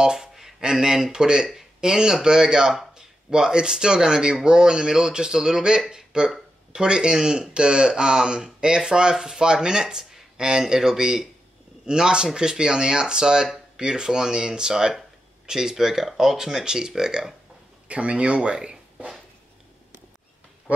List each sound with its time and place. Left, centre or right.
0.0 s speech: centre
0.3 s a sound: centre
0.6 s speech: centre
17.8 s speech: right